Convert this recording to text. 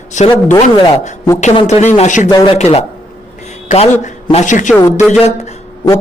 सलग दोन वेळा मुख्यमंत्र्यांनी नाशिक दौरा केला. काल नाशिकचे उद्योजक व